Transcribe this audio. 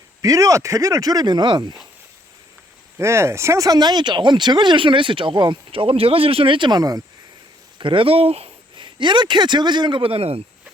비료와 퇴비를 줄이면은 예, 생산량이 조금 적어질 수는 있어요. 조금 적어질 수는 있지만은 그래도 이렇게 적어지는 것보다는.